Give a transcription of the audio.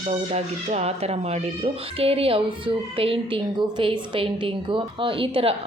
ಬಹುದಾಗಿತ್ತು, ಆ ಥರ ಮಾಡಿದರು. Scary house painting, face painting ಈ ಥರ.